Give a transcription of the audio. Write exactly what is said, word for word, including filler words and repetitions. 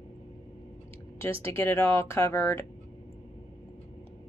just to get it all covered.